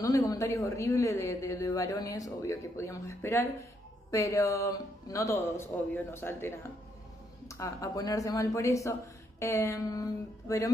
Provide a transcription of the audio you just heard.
De comentarios horribles de varones, obvio que podíamos esperar, pero no todos, obvio, no salten a ponerse mal por eso. Pero